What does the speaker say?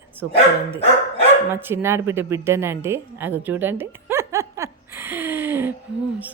Super ఉంది. మా చిన్నాడి బిడ్డనండి, అది చూడండి.